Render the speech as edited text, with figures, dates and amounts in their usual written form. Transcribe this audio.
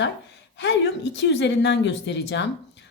Helyum 2 üzerinden göstereceğim.